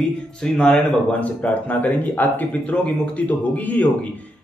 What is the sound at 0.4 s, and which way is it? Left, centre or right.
A man's voice, centre.